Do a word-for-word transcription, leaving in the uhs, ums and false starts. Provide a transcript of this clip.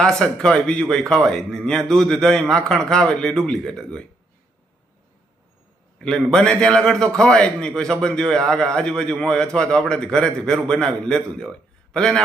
છાશ જ ખવાય, બીજું કંઈ ખવાય જ નહીં. ત્યાં દૂધ, દહીં, માખણ ખાવે એટલે ડુપ્લિકેટ જ હોય. એટલે બને ત્યાં લગડ તો ખવાય જ નહીં. કોઈ સંબંધી હોય, આગળ આજુબાજુમાં હોય અથવા તો આપણાથી ઘરેથી ભેરું બનાવીને લેતું જવાય, ભલે ને.